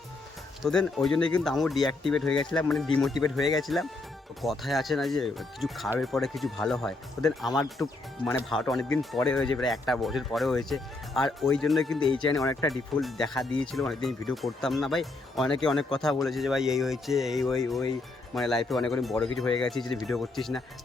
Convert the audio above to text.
তো দেন ওই জন্যই কিন্তু আমিও ডিঅ্যাক্টিভেট হয়ে গেছিলাম, মানে ডিমোটিভেট হয়ে গেছিলাম। কথায় আছে না যে কিছু খারাপের পরে কিছু ভালো হয়। তো দেন আমার তো মানে ভালোটা অনেকদিন পরে হয়েছে, প্রায় একটা বছর পরে হয়েছে। আর ওই জন্য কিন্তু এই চ্যানেলে অনেকটা ডিফল্ট দেখা দিয়েছিল, অনেকদিন ভিডিও করতাম না ভাই। অনেকে অনেক কথা বলেছে যে ভাই এই হয়েছে, এই ওই ওই, মানে লাইফে অনেক অনেক বড় কিছু হয়ে গেছে, যে ভিডিও করছিস না।